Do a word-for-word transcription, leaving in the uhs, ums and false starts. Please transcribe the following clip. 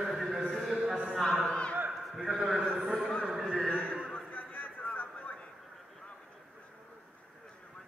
Федосеев, Османов. Приготовиться Сотников, Белеев.